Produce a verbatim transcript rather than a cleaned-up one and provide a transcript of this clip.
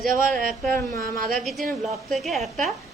আবার একটা mother kitchen blog থেকে একটা।